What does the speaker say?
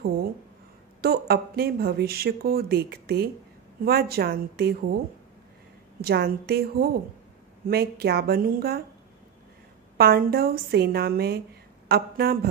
हो तो अपने भविष्य को देखते व जानते हो। जानते हो मैं क्या बनूंगा? पांडव सेना में अपना।